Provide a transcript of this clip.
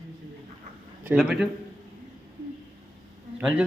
ఇలా పెట్టు.